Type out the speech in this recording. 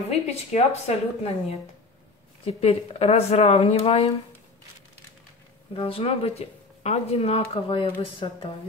Выпечки абсолютно нет. Теперь разравниваем. Должна быть одинаковая высота.